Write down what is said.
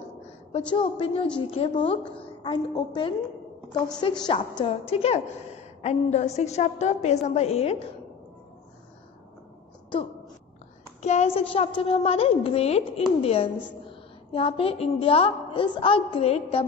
बच्चों, open your GK book and open the 6th chapter, ठीक है? And 6th chapter page number 8। तो क्या है 6th chapter में हमारे? Great Indians. यहाँ पे India is a great.